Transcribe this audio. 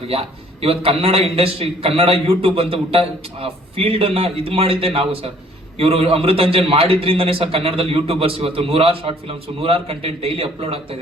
ಇವತ್ತು Kannada industry, Kannada YouTube ಅಂತ ಹುಟ್ಟ ಫೀಲ್ಡ್ ಅನ್ನ ಇದು ಮಾಡಿದ್ದೆ ನಾವು ಸರ್. ಇವರು ಅಮೃತಾಂಜನ್ ಮಾಡಿದ್ರಿಂದನೇ ಸರ್ ಕನ್ನಡದಲ್ಲಿ ಯೂಟ್ಯೂಬರ್ಸ್ ಇವತ್ತು ನೂರಾರು ಶಾರ್ಟ್ ಫಿಲಮ್ಸ್, ನೂರಾರು content daily upload ಆಗ್ತಾ ಇದೆ.